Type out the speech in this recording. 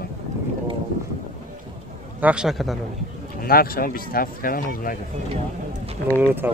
Нархш накардан оли? Нархш ҳама 27 кардам, ҳозир нагирифтам. Номеро.